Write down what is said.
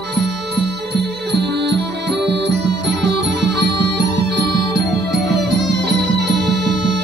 (no speech)